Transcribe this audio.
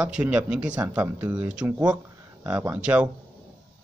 Chuyên nhập những cái sản phẩm từ Trung Quốc, Quảng Châu.